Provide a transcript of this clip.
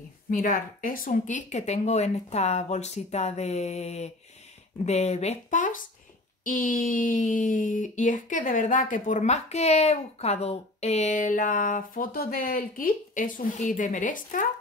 Mirad, es un kit que tengo en esta bolsita de Vespas. Y es que de verdad que por más que he buscado la foto del kit, es un kit de Merejka.